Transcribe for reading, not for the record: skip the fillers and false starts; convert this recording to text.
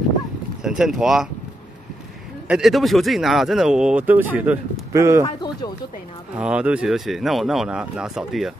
陈衬托啊！哎哎，对不起，我自己拿了，真的，我对不起，对，不不不。拍多久就得拿。好，对不起，对不起，那我拿扫地了。